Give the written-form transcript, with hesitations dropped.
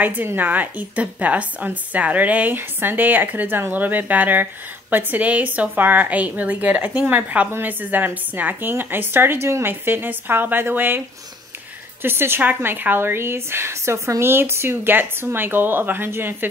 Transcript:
I did not eat the best on Saturday. Sunday, I could have done a little bit better. But today, so far, I ate really good. I think my problem is that I'm snacking. I started doing MyFitnessPal, by the way, just to track my calories. So for me to get to my goal of 150